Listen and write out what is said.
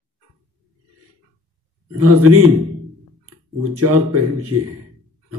नाजरीन, वो चार पहलू ये हैं।